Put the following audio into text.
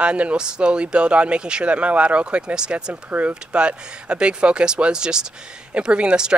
And then we'll slowly build on making sure that my lateral quickness gets improved. But a big focus was just improving the strength.